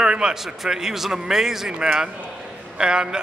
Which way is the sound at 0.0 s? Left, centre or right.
Centre.